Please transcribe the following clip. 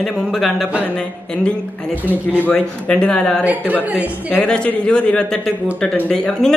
എന്റെ മുമ്പ് കണ്ടപ്പോൾ തന്നെ എന്റെ അനിയത്തിന് കിളി പോയി. 2 4 6 8 10 ഏകദേശം ഒരു 20-28 കൂട്ടിട്ടുണ്ട്. നിങ്ങൾ.